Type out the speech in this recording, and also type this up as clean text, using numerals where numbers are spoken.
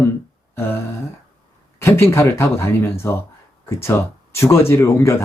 캠핑카를 타고 다니면서, 그쵸, 주거지를 옮겨.